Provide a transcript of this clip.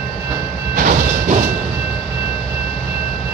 (no speech)